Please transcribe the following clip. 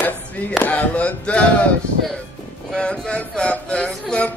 Expialidocious. Something, something, something.